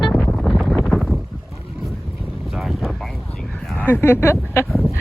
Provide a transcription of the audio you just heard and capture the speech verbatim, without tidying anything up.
자, 야, 빵 찍냐?